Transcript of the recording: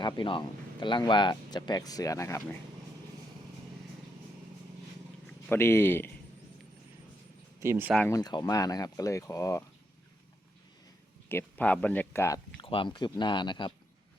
ครับพี่น้องกำลังว่าจะแพ็กเสือนะครับนี่ พอดี ทีมสร้างมันเข้ามานะครับ ก็เลยขอ เก็บภาพบรรยากาศความคืบหน้านะครับ